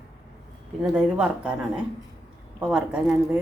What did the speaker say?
പിന്നെ അതായത് വറുക്കാനാണേ. അപ്പോൾ വറുക്കാൻ ഞാനിത്.